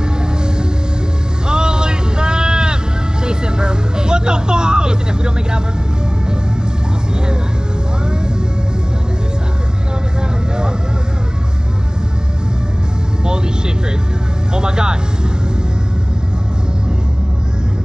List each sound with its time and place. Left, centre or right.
1.5 s bleat: right
3.3 s vehicle: right
14.5 s music: right